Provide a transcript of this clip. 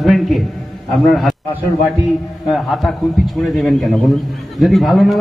হাজবেন্ডকে আপনার কাসর বাটি হাতা খুন্তি ছুঁড়ে দেবেন কেন বলুন? যদি ভালো না।